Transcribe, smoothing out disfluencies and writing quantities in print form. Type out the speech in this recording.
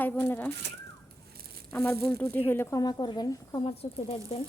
ভাই বোনেরা, আমার ভুল ত্রুটি হইলে ক্ষমা করবেন, ক্ষমার চোখে দেখবেন।